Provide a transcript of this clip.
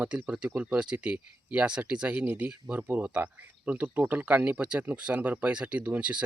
प्रतिकूल परिस्थिती यासाठीचाही निधी भरपूर होता. परंतु टोटल काढणी पश्चात नुकसान भरपाईसाठी 200.